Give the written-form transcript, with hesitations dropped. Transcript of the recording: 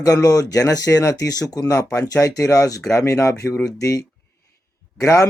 వర్గంలో జనసేన తీసుకున్న పంచాయతీరాజ్, గ్రామీణాభివృద్ధి.